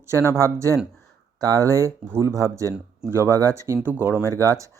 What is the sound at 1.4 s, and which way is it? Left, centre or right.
Speech, right.